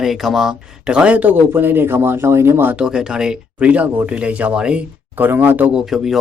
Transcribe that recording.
တဲ့အခါမှာတကားရဲ့တော့ကိုဖွင့်လိုက်တဲ့အခါမှာလှောင်အိမ်ထဲမှာတော့ခတ်ထားတဲ့ဘရီတာကိုတွေ့လိုက်ရပါတယ်။ဂေါ်ဒွန်ကတော့ကိုဖြုတ်ပြီးတော့။